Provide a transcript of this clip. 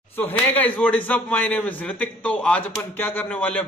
So hey guys, what is up, my name is Hrithik. तो आज अपन क्या करने वाले हैं?